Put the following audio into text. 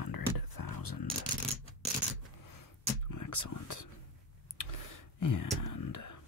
100,000. Excellent. And